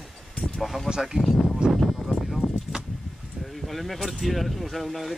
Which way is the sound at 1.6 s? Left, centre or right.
Right.